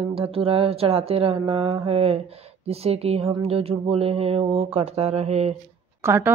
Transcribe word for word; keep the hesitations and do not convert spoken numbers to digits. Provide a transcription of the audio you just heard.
धतूरा चढ़ाते रहना है, जिससे कि हम जो झूठ बोले हैं वो कटता रहे। कांटा।